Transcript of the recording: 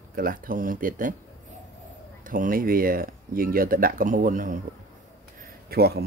កន្លះធុងនឹងទៀតទៅ។ ធុងនេះវាយើងយកទៅដាក់កមួនហ្នឹង ជ្រោះ។